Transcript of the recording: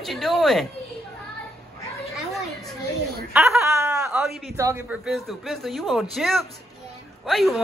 What you doing? I want chips. Ah, Augie be talking for Pistol. Pistol, you want chips? Yeah. Why you want?